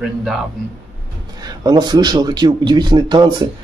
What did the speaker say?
Vrindavan. Она слышала, какие удивительные танцы.